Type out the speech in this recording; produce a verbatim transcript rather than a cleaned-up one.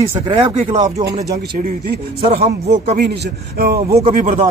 Scrap के खिलाफ जो हमने जंग छेड़ी हुई थी सर, हम वो कभी नहीं वो कभी बर्दाश्त।